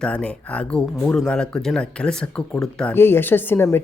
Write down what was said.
ಹಾಗೂ 3-4 ಜನ ಕೆಲಸಕ್ಕೂ ಕೊಡುತ್ತಾನೆ. ಯಶಸ್ಸಿನ.